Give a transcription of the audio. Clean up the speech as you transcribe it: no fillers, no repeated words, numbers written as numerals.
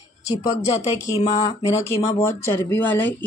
चिपक जाता है कीमा। मेरा कीमा बहुत चर्बी वाला है।